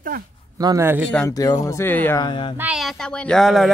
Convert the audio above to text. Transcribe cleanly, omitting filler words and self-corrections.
No necesita anteojos, sí, ya. Vaya, está bueno. Ya la verdad.